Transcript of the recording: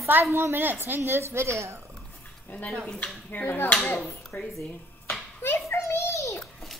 5 more minutes in this video. And then you can hear my mom go crazy. Wait for me.